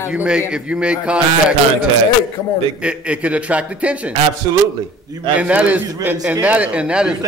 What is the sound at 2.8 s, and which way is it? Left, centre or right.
A man's voice, centre.